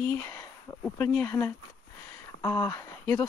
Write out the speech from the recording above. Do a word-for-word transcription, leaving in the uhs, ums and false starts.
Úplně hned. A je to